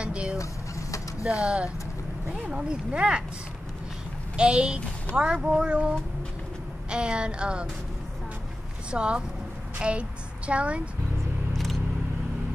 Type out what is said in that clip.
Do the, man, all these gnats. Egg, hard boil, and soft eggs challenge.